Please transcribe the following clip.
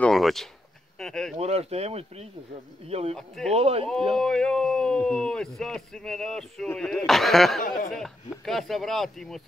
On hoće. Moraš temu ispričati sad. Je li bola? Oj, oj, sad si me našao, je. Kad se vratimo.